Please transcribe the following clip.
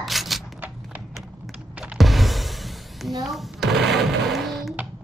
No.